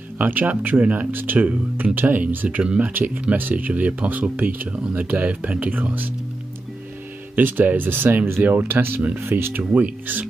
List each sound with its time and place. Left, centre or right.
0.2 s speech: right
7.3 s speech: right